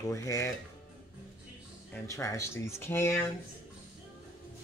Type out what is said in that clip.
Go ahead and trash these cans.